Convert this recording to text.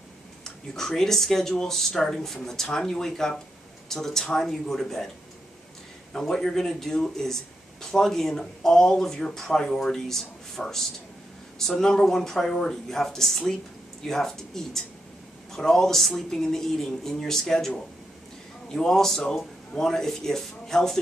You create a schedule starting from the time you wake up to the time you go to bed. And what you're going to do is plug in all of your priorities first. So number one priority, you have to sleep, you have to eat. Put all the sleeping and the eating in your schedule. You also want to, if health